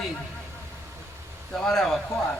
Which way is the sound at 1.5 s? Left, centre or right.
Centre.